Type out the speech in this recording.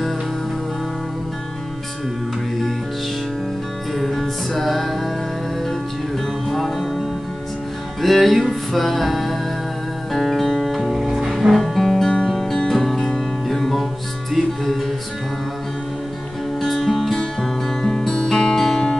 To reach inside your heart, there you find your most deepest part.